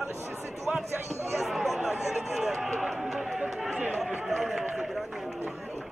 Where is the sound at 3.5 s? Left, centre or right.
Centre.